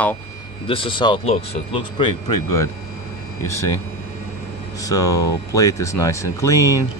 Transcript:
This is how it looks. It looks pretty good, you see. So plate is nice and clean.